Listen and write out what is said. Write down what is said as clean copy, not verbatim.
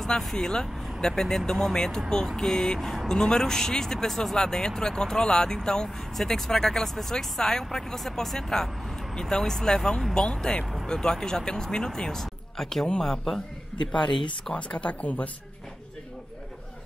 Na fila, dependendo do momento, porque o número X de pessoas lá dentro é controlado, então você tem que esperar que aquelas pessoas saiam para que você possa entrar. Então isso leva um bom tempo. Eu tô aqui já tem uns minutinhos. Aqui é um mapa de Paris com as catacumbas.